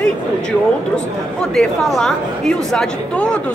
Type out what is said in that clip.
De outros poder falar e usar de todos.